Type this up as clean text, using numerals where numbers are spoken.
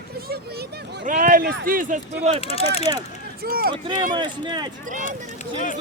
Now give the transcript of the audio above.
Правильно, стій за спиною, Прокопенко. Отримаєш м'яч. Через